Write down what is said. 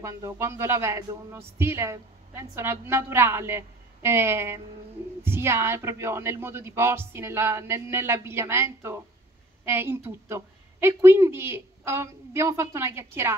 Quando la vedo, uno stile, penso, naturale, sia proprio nel modo di porsi, nell'abbigliamento, in tutto. E quindi abbiamo fatto una chiacchierata.